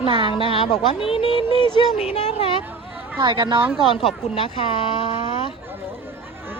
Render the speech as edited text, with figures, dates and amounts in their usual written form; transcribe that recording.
นางนะคะ บอกว่านี่นี่นี่เชือกนี้น่ารัก ถ่ายกับน้องก่อนขอบคุณนะคะ